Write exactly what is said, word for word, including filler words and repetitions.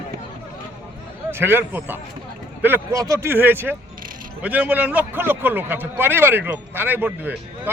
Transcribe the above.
ছেলের পোতা, তাহলে কতটি হয়েছে? ওই জন্য বললাম লক্ষ লক্ষ লোক আছে, পারিবারিক লোক, তারাই ভোট দেবে।